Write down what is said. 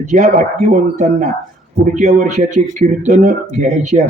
ज्या भाग्यवंतांना पुढच्या वर्षाचे कीर्तन घ्यायचे.